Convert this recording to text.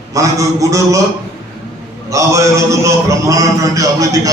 మనకు గూడూరులో రాబోయే రోజుల్లో బ్రహ్మాండమైనటువంటి అభివృద్ధి.